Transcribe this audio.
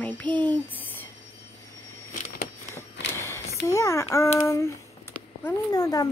My paints. So yeah, let me know down